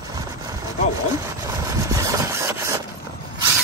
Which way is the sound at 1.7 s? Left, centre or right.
Centre.